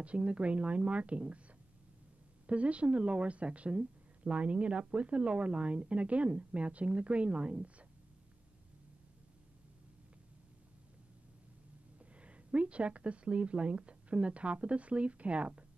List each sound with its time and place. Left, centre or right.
0.0 s a woman's voice: right
2.4 s a woman's voice: right
12.2 s a woman's voice: right